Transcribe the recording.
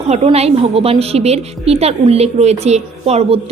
ঘটনায় ভগবান শিবের পিতার উল্লেখ রয়েছে। পরবর্তী।